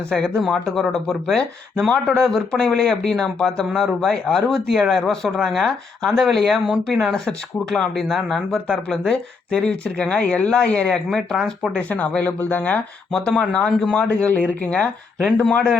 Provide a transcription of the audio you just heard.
சேர்க்கறது மாட்டுக்காரோட பொறுப்பு. இந்த மாட்டோட விற்பனை விலை அப்படின்னு நம்ம பார்த்தோம்னா ரூபாய் 67,000 ரூபா சொல்கிறாங்க. அந்த விலையை முன்பின் அனுசரித்து கொடுக்கலாம் அப்படின்னு தான் நண்பர் தரப்புலேருந்து தெரிவிச்சிருக்காங்க. எல்லா ஏரியாவுக்குமே டிரான்ஸ்போர்ட்டேஷன் அவைலபிள் தாங்க. மொத்தமாக 4 மாடுகள் இருக்குங்க. 2 மாடு.